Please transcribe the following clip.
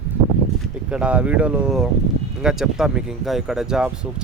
ఇక్కడ వీడియోలో ఇంకా చెప్తా మీకు. ఇంకా ఇక్కడ జాబ్స్.